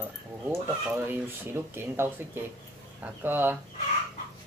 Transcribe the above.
Hú đó có yêu xí lúc kiến tao sẽ chị à có.